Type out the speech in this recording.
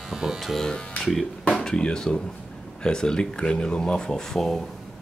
About 3 years old, has a lick granuloma for 4.